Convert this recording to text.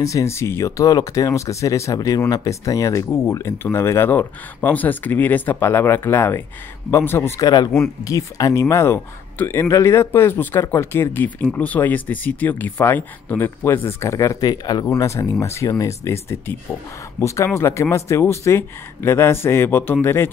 Sencillo, todo lo que tenemos que hacer es abrir una pestaña de Google en tu navegador. Vamos a escribir esta palabra clave. Vamos a buscar algún GIF animado. En realidad puedes buscar cualquier GIF, incluso hay este sitio Giphy donde puedes descargarte algunas animaciones de este tipo. Buscamos la que más te guste, le das botón derecho.